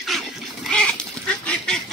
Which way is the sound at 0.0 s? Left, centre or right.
Centre.